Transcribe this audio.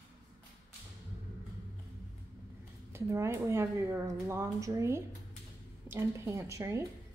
To the right, we have your laundry and pantry.